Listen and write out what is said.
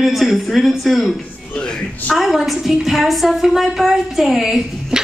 To 2, 3 to 2. I want a pink parasol for my birthday.